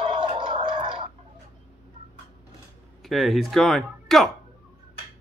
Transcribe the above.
Okay, he's going. Go!